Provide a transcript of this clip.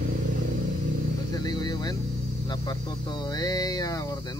Entonces le digo yo, bueno, la apartó todo ella, ordenó.